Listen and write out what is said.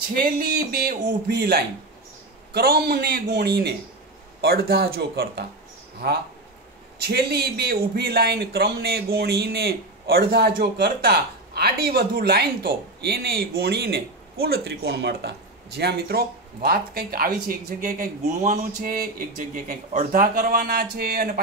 છેલ્લી બે ઊભી લાઈન ક્રમને ગુણીને અડધા જો કરતા. હા, છેલ્લી બે ઊભી લાઈન ક્રમને ગુણીને અડધા જો કરતા, આડી વધુ લાઈન તો એને ગુણીને કુલ ત્રિકોણ મળતા. જ્યાં મિત્રો વાત કંઈક આવી છે, એક જગ્યાએ કંઈક ગુણવાનું છે, એક જગ્યાએ કંઈક અડધા કરવાના છે અને.